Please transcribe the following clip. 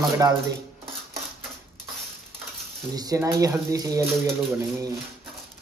नमक डाल दे, जिससे ना ये हल्दी से येलो येलो बनेंगे।